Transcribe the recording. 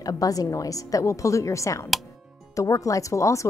A buzzing noise that will pollute your sound. The Worklights will also